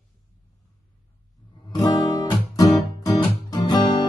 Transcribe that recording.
(no speech)